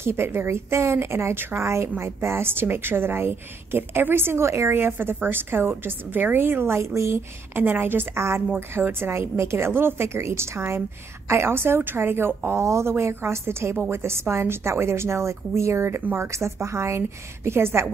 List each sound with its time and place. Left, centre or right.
0.0 s a woman's voice: right
7.5 s a woman's voice: right